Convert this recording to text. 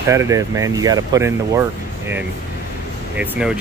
Competitive, man. You got to put in the work, and it's no